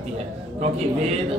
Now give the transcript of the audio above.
है, क्योंकि वेद।